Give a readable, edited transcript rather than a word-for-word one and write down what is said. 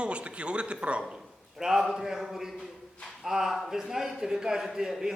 Знову ж таки, говорити правду. Правду треба говорити. А ви знаєте, ви кажете, ви